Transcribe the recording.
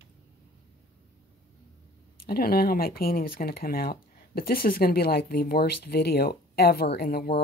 I don't know how my painting is going to come out, but this is going to be like the worst video ever in the world.